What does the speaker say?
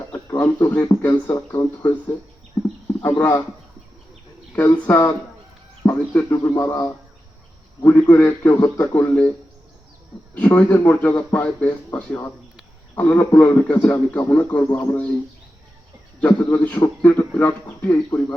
আক্রান্ত হয়ে ক্যান্সার আক্রান্ত হয়েছে। আমরা ক্যান্সার, পানিতে ডুবে মারা, গুলি করে কেউ হত্যা করলে শহীদের মর্যাদা পায়, বেহেশতবাসী হন। আল্লাহ রাব্বুল আলামিনের কাছে আমি কামনা করব, আমরা এই জাতীয়তাবাদী শক্তির একটা বিরাট খুঁটি এই পরিবার।